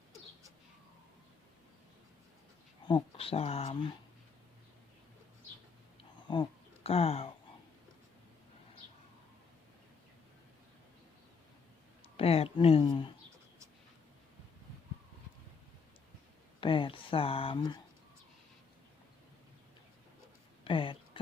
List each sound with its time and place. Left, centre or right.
2.8 s speech: centre
6.2 s speech: centre
12.1 s speech: left
16.6 s speech: centre
20.7 s a sound: centre